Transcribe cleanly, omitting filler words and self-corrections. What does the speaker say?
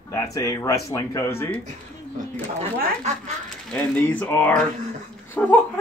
That's a wrestling cozy. What? And these are...